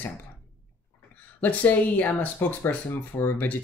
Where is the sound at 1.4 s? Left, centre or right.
Left.